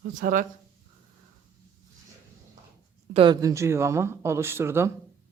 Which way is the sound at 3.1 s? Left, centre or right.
Right.